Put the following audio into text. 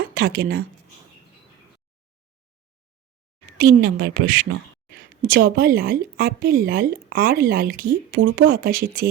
থাকে না। 3 নম্বর প্রশ্ন, জবা লাল, আপেল লাল আর লাল কি পূর্ব আকাশের চেয়ে?